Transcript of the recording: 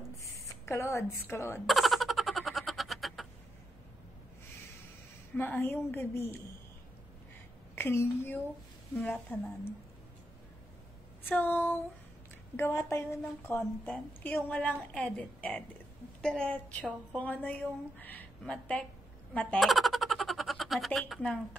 Clods, clods. Maayong gabi kaninyo nga tanan. So, gawa tayo ng content yung walang edit-edit. Diretso, kung ano yung matake ng